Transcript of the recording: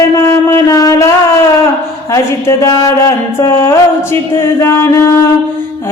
ना मनाला, अजित दादांचं उचित जाण.